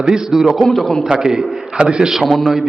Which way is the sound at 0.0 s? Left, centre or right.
Centre.